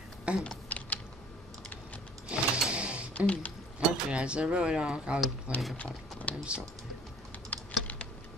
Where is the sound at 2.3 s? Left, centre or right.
Centre.